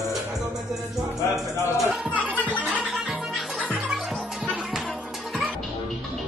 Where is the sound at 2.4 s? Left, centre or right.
Centre.